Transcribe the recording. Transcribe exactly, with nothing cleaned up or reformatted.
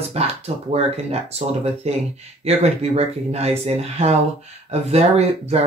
Backed up work and that sort of a thing. You're going to be recognizing how a very, very